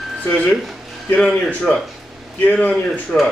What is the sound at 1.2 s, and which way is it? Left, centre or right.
Speech, centre.